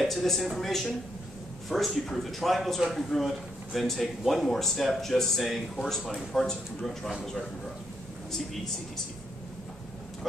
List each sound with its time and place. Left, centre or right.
0.0 s a man's voice: centre